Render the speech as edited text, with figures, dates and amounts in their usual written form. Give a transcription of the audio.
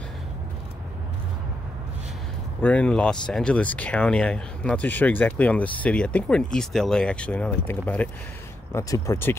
We're in Los Angeles County. I'm not too sure exactly on the city. I think we're in East LA, actually, now that I think about it. Not too particular.